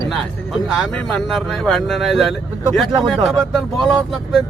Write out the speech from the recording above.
नाही, मग आम्ही म्हणणार नाही भांडणं नाही झाले. तो कुठला मुद्दा होता? एकमेकाबद्दल बोलावंच लागतंय.